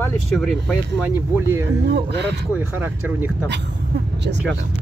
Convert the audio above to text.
Все время, поэтому они более, ну, городской характер у них там. Сейчас.